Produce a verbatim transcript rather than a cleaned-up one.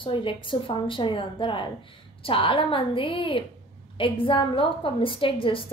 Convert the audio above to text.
So ఈ rex function ఇదంతా రాయాలి. చాలామంది ఎగ్జామ్లో ఒక మిస్టేక్ చేస్తారు.